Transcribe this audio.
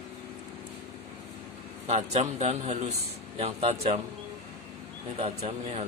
Tajam dan halus. Yang tajam, ini tajam, ini halus.